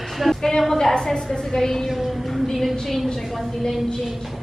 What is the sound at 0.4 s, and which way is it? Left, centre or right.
A woman's voice, centre.